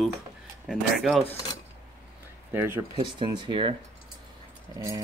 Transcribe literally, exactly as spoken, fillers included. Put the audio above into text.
And there it goes. There's your pistons here. And